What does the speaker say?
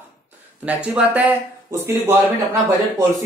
तो नेचुरल बात है, उसके लिए गवर्नमेंट अपना बजट पॉलिसी।